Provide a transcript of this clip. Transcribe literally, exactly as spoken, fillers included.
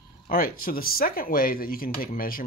All right, so the second way that you can take a measurement